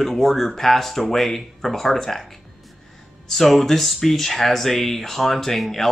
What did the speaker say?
Warrior passed away from a heart attack. So this speech has a haunting